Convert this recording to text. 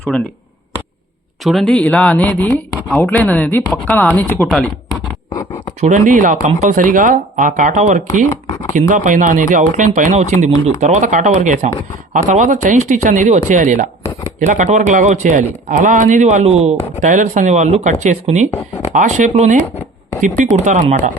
చూడండి ఇలా అనేది అవుట్లైన్ అనేది పక్కన ఆనిచ్చి కుట్టాలి. చూడండి, ఇలా కంపల్సరీగా ఆ కాటా వర్క్కి కింద పైన అనేది అవుట్లైన్ పైన వచ్చింది ముందు, తర్వాత కాటా వర్క్ వేసాం. ఆ తర్వాత చైన్ స్టిచ్ అనేది వచ్చేయాలి. ఇలా కట్ వర్క్ లాగా వచ్చేయాలి. అలా అనేది వాళ్ళు టైలర్స్ అనే వాళ్ళు కట్ చేసుకుని ఆ షేప్లోనే తిప్పి కుడతారనమాట.